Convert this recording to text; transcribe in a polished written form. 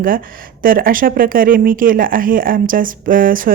तर अशा प्रकारे मी केला आहे आमचा.